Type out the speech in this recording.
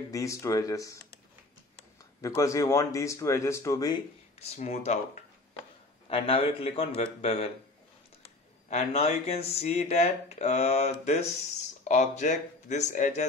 These two edges, because we want these two edges to be smooth out. And now we click on bevel, and now you can see that this object, this edge has